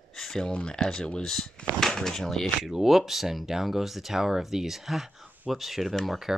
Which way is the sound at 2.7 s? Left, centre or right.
Centre.